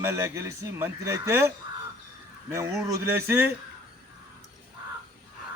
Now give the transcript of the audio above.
MLA గెలిచి మంత్రి అయితే మేము ఊరు వదిలేసి.